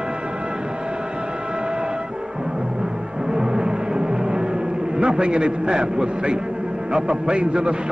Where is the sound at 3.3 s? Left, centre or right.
Right.